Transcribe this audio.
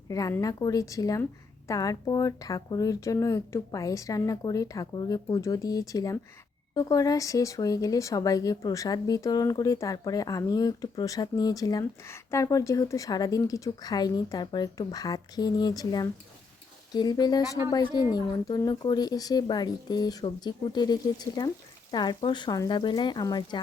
রান্না করেছিলাম। তারপর ঠাকুরের জন্য একটু পায়েস রান্না করে ঠাকুরকে পুজো দিয়েছিলাম। পুজো করা শেষ হয়ে গেলে সবাইকে প্রসাদ বিতরণ করে তারপরে আমিও একটু প্রসাদ নিয়েছিলাম। তারপর যেহেতু সারাদিন কিছু খাইনি, তারপর একটু ভাত খেয়ে নিয়েছিলাম। বিকেলবেলা সবাইকে নেমন্তন্ন করে এসে বাড়িতে সবজি কুটে রেখেছিলাম। তারপর সন্ধ্যাবেলায় আমার যা।